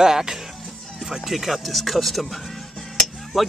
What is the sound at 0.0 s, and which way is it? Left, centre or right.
Speech, centre.